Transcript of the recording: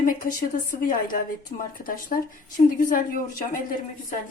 Yemek kaşığı da sıvı yağ ilave ettim arkadaşlar. Şimdi güzel yoğuracağım. Ellerimi güzel